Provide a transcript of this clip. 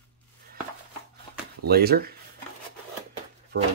Laser. For